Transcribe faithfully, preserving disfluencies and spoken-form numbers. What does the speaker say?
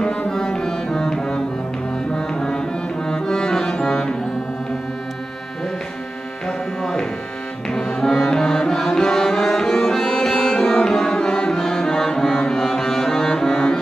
Tres, catro, aire.